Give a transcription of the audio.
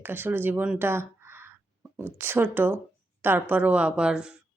আসলে জীবনটা ছোট, তারপরও আবার।